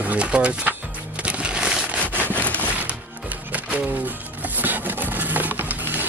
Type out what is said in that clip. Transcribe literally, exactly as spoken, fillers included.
New parts. Double check those.